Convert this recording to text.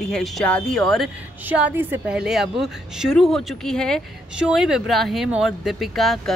है शादी और शादी से पहले अब शुरू हो चुकी है शोएब इब्राहिम और दीपिका।